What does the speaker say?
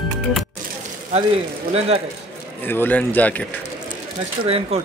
అది woollen jacket. ఇది woollen jacket. Next rain coat.